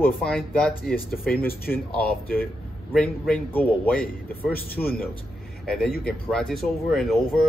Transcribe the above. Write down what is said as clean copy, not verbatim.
Will find that is the famous tune of the Rain, Rain, Go Away, the first two notes. And then you can practice over and over.